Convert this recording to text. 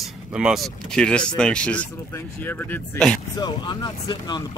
The most cutest thing she's little thing she ever did see. So I'm not sitting on the